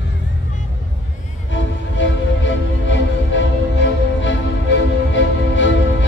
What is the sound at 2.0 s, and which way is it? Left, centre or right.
Music, left.